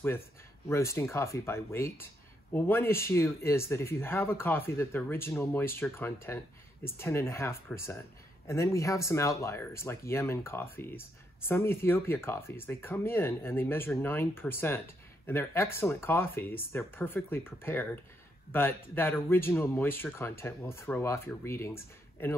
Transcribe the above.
With roasting coffee by weight? Well, one issue is that if you have a coffee that the original moisture content is 10.5%, and then we have some outliers like Yemen coffees, some Ethiopia coffees, they come in and they measure 9%, and they're excellent coffees, they're perfectly prepared, but that original moisture content will throw off your readings. And